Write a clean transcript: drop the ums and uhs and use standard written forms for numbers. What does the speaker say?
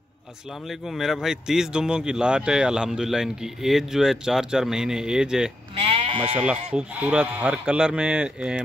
अस्सलाम वालेकुम मेरा भाई, 30 दुम्बों की लाट है अल्हम्दुलिल्लाह। इनकी एज जो है 4-4 महीने एज है माशाल्लाह। खूबसूरत हर कलर में।